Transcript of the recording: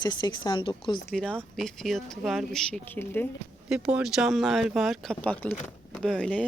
89 lira bir fiyatı var bu şekilde. Ve borcamlar var kapaklı böyle.